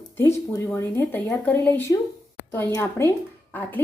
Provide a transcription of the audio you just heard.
બધી જ પૂરી વણીને તૈયાર કરી લઈશું. તો અહીંયા આપણે આટલી.